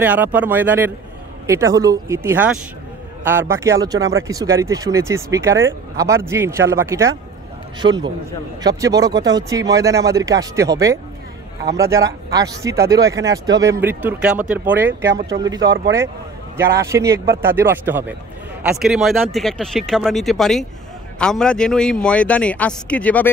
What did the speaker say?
আরাফার ময়দানের এটা হলো ইতিহাস। আর বাকি আলোচনা আমরা কিছু গাড়িতে শুনেছি স্পিকারে, আবার জি ইনশাআল্লাহ বাকিটা শুনবো। সবচেয়ে বড় কথা হচ্ছে এই ময়দানে আমাদেরকে আসতে হবে। আমরা যারা আসছি তাদেরও এখানে আসতে হবে মৃত্যুর কিয়ামতের পরে, কিয়ামত সংঘটিত হওয়ার পরে। যারা আসেনি একবার তাদেরও আসতে হবে। আজকের এই ময়দান থেকে একটা শিক্ষা আমরা নিতে পারি, আমরা যেন এই ময়দানে আজকে যেভাবে।